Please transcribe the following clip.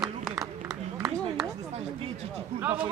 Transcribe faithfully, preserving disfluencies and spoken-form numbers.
Nie lubię i myślę, że dostaniesz pięć i ci kurwa.